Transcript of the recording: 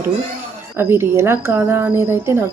అవి రియలా కాదా అనేది అయితే నాకు.